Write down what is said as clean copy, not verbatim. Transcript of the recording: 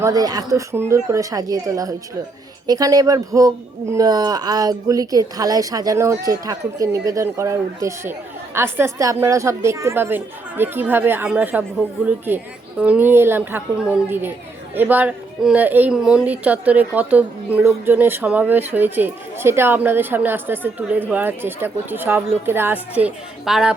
আমাদের এত সুন্দর করে সাজিয়ে তোলা হয়েছিল। এখানে এবার ভোগ গুলিকে থালায় সাজানো হচ্ছে ঠাকুরকে নিবেদন করার উদ্দেশ্যে। আস্তে আস্তে আপনারা সব দেখতে পাবেন যে কিভাবে আমরা সব ভোগগুলিকে নিয়ে এলাম ঠাকুর মন্দিরে। এবার এই মন্দির চত্বরে কত লোকজনের সমাবেশ হয়েছে সেটাও আপনাদের সামনে আস্তে আস্তে তুলে ধরার চেষ্টা করছি। সব লোকেরা আসছে, পাড়া।